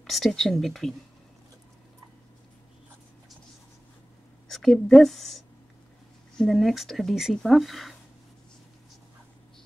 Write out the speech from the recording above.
Stitch in between. Skip this, and the next a DC puff.